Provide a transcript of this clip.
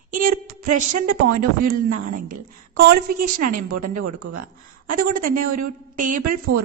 ഇനി ഒരു ഫ്രഷറിന്റെ point of വ്യൂവിൽ നിന്നാണെങ്കിൽ ക്വാളിഫിക്കേഷനാണ് ഇമ്പോർട്ടന്റ് കൊടുക്കുക. അതുകൊണ്ട് തന്നെ ഒരു ടേബിൾ 4.